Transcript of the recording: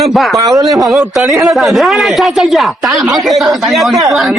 પાવડો ને હમો તણી હેલો. તમે ના ખેંચાઈ ગયા. તારા માર.